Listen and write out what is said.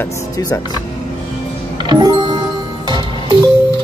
2 cents.